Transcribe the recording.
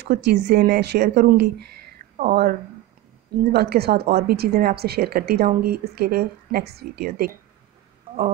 कुछ चीज़ें मैं शेयर करूँगी और वक्त के साथ और भी चीज़ें मैं आपसे शेयर करती जाऊँगी। इसके लिए नेक्स्ट वीडियो देख। और।